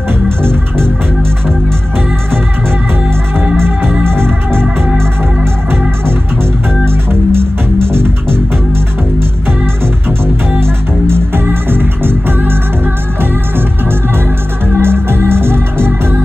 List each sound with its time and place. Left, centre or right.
0.4 s music: right
4.0 s music: right
7.1 s music: right
10.2 s music: right
14.8 s music: right